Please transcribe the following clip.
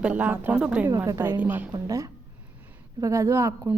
ಬೆಲ್ಲ ಹಾಕ್ಕೊಂಡು ಗ್ರೈಂಡ್ ಮಾಡ್ತಾ ಇದ್ದೀನಿ. ಮಾಡಿಕೊಂಡೆ. ಇವಾಗ ಅದು ಹಾಕ್ಕೊಂಡು.